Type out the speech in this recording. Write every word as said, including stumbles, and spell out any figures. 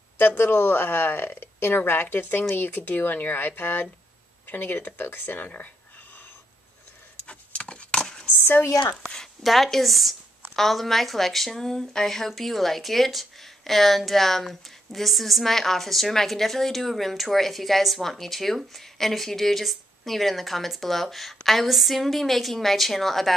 That little, uh, interactive thing that you could do on your iPad. I'm trying to get it to focus in on her. So yeah, that is all of my collection. I hope you like it. And, um, this is my office room. I can definitely do a room tour if you guys want me to. And if you do, just leave it in the comments below. I will soon be making my channel about